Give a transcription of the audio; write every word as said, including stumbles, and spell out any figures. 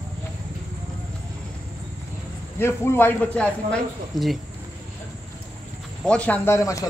ये full white बच्चा है आसिफ भाई। जी। बहुत शानदार है माशाल्लाह।